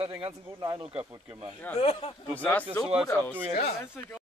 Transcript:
Hat den ganzen guten Eindruck kaputt gemacht. Ja. Du sahst so gut aus. Als ob du jetzt.